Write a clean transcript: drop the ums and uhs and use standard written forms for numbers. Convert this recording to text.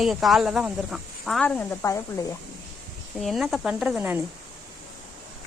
காலைல தான் வந்திருக்கான். பாருங்க இந்த பயப்புள்ளைய, என்னத்தை பண்ணுறது நான்.